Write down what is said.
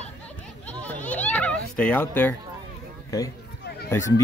Stay out there. Okay. Play some